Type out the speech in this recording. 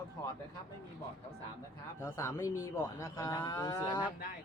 ถอดนะครับ ไม่มีเบาะแถว3นะครับ แถว3ไม่มีเบาะนะครั นั่งปูเสือนั่งได้